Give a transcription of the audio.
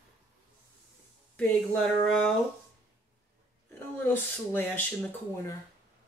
Big letter O. And a little slash in the corner.